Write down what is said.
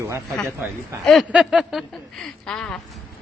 ว่าเขาจะถอยหรือเปล่า ค่ะ